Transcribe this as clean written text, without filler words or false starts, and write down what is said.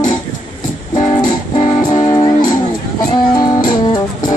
(no speech)